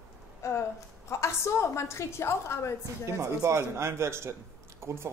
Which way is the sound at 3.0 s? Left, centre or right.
Right.